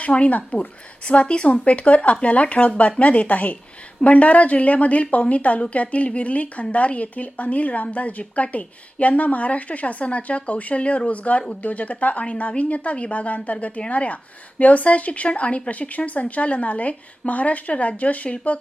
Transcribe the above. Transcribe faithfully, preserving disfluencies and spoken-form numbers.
आकाशवाणी नागपूर, स्वाती सोनपेठकर आपल्याला ठळक बातम्या देत आहे. भंडारा जिल्ह्यामधील पवनी तालुक्यातील विरली खंदार येथील अनिल रामदास जिपकाटे यांना महाराष्ट्र शासनाच्या कौशल्य, रोजगार, उद्योजकता आणि नाविन्यता विभागांतर्गत येणाऱ्या व्यवसाय शिक्षण आणि प्रशिक्षण संचालनालय, महाराष्ट्र राज्य शिल्प.